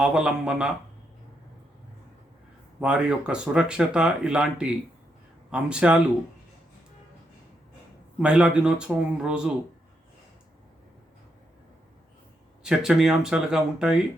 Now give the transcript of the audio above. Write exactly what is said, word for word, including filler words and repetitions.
స్వావలంబన, వారి యొక్క సురక్షత, ఇలాంటి అంశాలు మహిళా దినోత్సవం రోజు చర్చనీయాంశాలుగా ఉంటాయి.